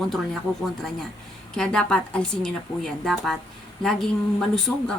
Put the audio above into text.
Kontrol niya, kukontra niya. Kaya dapat alisin niyo na po yan. Dapat laging malusog ang